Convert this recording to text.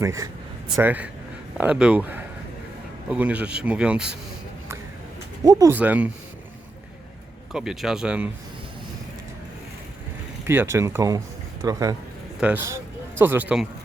Cech, ale był ogólnie rzecz mówiąc łobuzem, kobieciarzem, pijaczynką trochę też, co zresztą